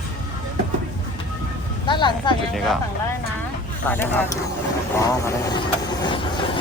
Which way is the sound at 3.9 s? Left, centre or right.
Centre.